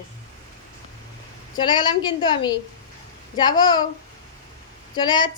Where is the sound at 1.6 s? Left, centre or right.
Centre.